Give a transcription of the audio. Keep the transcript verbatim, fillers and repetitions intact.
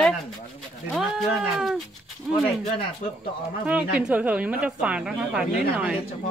นั่นดึงมาเครือนั่น พอได้เครือนั่นปุ๊บต้องเอามา ถ้าเรากินสดๆอย่างนี้มันจะฝาดนะคะฝาดนิดหน่อย เฉพาะ